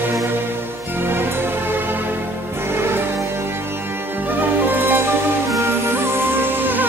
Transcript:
(no speech)